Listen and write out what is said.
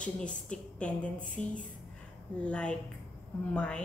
Perfectionistic tendencies like mine.